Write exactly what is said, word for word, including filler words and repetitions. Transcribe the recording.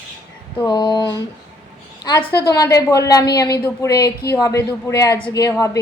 তো আজ তো তোমাদের বললামই আমি দুপুরে কি হবে, দুপুরে আজকে হবে।